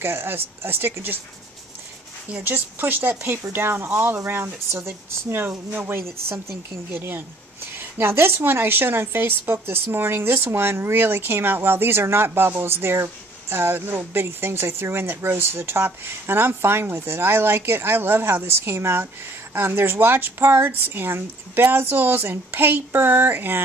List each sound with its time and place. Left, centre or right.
0.0 s a woman's voice: right
2.4 s a woman's voice: right